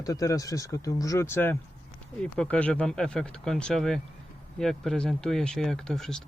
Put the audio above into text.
To teraz wszystko tu wrzucę i pokażę Wam efekt końcowy, jak prezentuje się, jak to wszystko.